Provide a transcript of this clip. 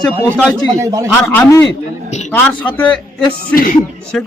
পৌঁছাইছি। আর আমি কার সাথে এসছি সে।